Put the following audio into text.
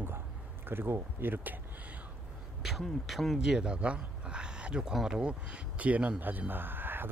거. 그리고 이렇게 평지에다가 아주 광활하고 뒤에는 나지막한.